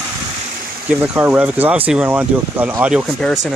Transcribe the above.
Give the car a rev, because obviously we're going to want to do an audio comparison.